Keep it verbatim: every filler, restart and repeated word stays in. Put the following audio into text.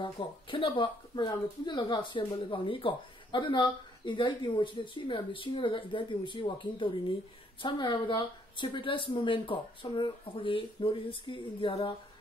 ꯀꯣ ꯈꯦꯠꯅꯕ ꯃꯌꯥꯝꯅ ꯄꯨꯟꯁꯤꯜꯂꯒ ꯁꯦꯝꯕ ꯂꯩꯕꯥꯛꯅꯤ ꯀꯣ। ꯑꯗꯨꯅ ꯏꯟꯗꯤꯌꯥꯒꯤ ꯇꯤꯝ ꯁꯤ ꯃꯌꯥꯝꯁꯤ ꯁꯤꯖꯤꯟꯅꯔꯒ ꯏꯟꯗꯤꯌꯥꯒꯤ ꯇꯤꯝꯁꯤ ꯋꯥꯔꯀꯤꯡ ꯇꯧꯔꯤꯅꯤ। ꯁꯝꯅ ꯍꯥꯏꯔꯕꯗ ꯁꯦꯄꯔꯦꯇꯤꯁ ꯃꯨꯚꯃꯦꯟ ꯀꯣ, ꯁꯝꯅ ꯑꯩꯈꯣꯏꯒꯤ ꯅꯣꯔꯠ ꯏꯁꯀꯤ ꯏꯟꯗꯤꯌꯥꯗ।